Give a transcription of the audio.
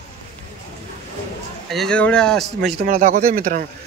या जेवढ्या म्हशी तुम्हाला दाखवतोय मित्रांनो.